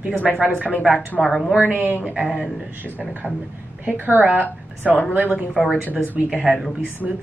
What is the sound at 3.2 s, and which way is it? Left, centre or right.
Speech, left.